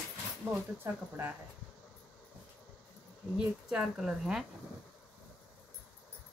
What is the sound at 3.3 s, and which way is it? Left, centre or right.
Speech, centre.